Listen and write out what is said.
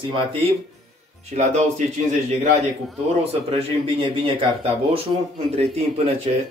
Aproximativ și la 250 de grade cuptorul, să prăjim bine, bine cartaboșul, între timp până ce